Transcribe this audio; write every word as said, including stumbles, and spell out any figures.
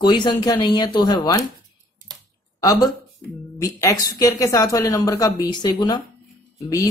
कोई संख्या नहीं है तो है वन। अब एक्स स्क्वायर के साथ वाले नंबर का बीस से गुना, बीस।